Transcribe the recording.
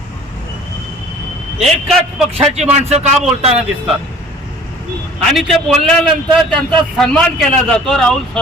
एकाच पक्षाची माणसं का बोलताना दिसतात आणि ते बोलल्यानंतर त्यांचा सन्मान केला जातो? राहुल.